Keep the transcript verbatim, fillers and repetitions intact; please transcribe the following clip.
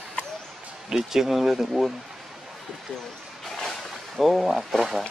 ដូចជាងលើទាំងបួនអូអាប្រុសហ៎។